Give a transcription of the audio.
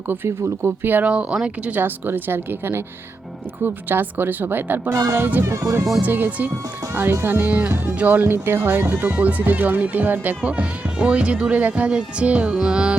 Copy, ফুলকপি আরও অনেক কিছু চাষ করেছে আর কি। এখানে খুব চাষ করে সবাই। তারপর আমরা এই যে পুকুরে পৌঁছে গেছি, আর এখানে জল নিতে হয়, দুটো কলসিতে জল নিতে হয়। আর দেখো ওই যে দূরে দেখা যাচ্ছে।